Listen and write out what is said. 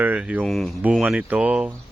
Yung bunga nito.